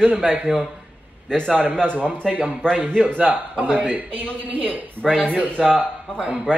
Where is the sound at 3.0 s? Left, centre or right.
Right.